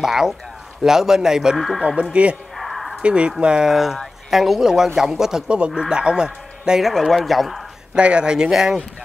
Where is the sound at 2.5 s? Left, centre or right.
Centre.